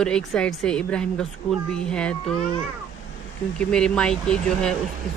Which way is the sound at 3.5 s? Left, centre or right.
Centre.